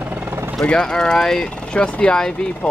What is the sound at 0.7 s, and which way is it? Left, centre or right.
Speech, centre.